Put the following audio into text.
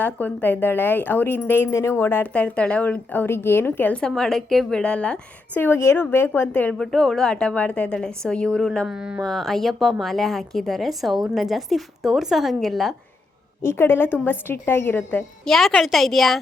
ಹಾಕೊತ ಇದ್ದಾಳೆ. ಅವ್ರ ಹಿಂದೆ ಹಿಂದೆನೇ ಓಡಾಡ್ತಾ ಇರ್ತಾಳೆ. ಅವಳು ಅವ್ರಿಗೇನು ಕೆಲಸ ಮಾಡೋಕ್ಕೆ ಬಿಡಲ್ಲ. ಸೊ ಇವಾಗ ಏನೋ ಬೇಕು ಅಂತ ಹೇಳ್ಬಿಟ್ಟು ಅವಳು ಆಟ ಮಾಡ್ತಾ ಇದ್ದಾಳೆ. ಸೊ ಇವರು ನಮ್ಮ ಅಯ್ಯಪ್ಪ ಮಾಲೆ ಹಾಕಿದ್ದಾರೆ. ಸೊ ಅವ್ರನ್ನ ಜಾಸ್ತಿ ತೋರಿಸೋ ಹಾಗಿಲ್ಲ. ಈ ಕಡೆಲ್ಲ ತುಂಬ ಸ್ಟ್ರಿಕ್ಟ್ ಆಗಿರುತ್ತೆ. ಯಾಕೆ ಅಳ್ತಾ ಇದೆಯಾ?